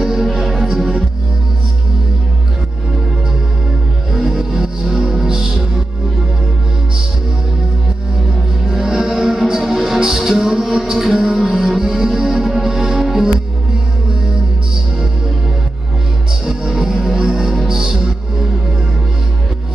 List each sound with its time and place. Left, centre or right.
0.0 s music: centre
4.1 s music: centre
8.6 s music: centre
16.4 s music: centre